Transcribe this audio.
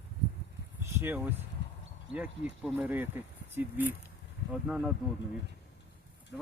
Ще ось, як їх помирити, ці дві, одна над одною.